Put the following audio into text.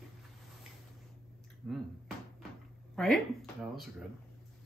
Right? Yeah, those are good.